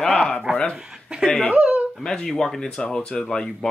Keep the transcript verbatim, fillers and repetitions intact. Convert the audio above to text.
God, bro. That's hey. Imagine you walking into a hotel like you bought.